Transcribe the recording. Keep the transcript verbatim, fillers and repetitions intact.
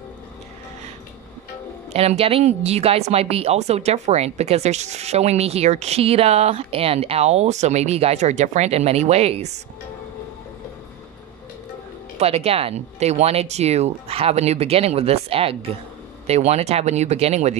And I'm getting you guys might be also different because they're showing me here cheetah and owl. So maybe you guys are different in many ways. But again, they wanted to have a new beginning with this egg. They wanted to have a new beginning with